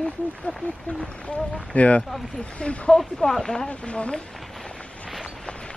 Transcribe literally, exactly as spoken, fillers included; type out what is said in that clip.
And stuff you can go. Yeah. But obviously it's too cold to go out there at the moment.